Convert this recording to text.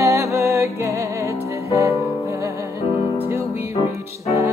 Never get to heaven till we reach that.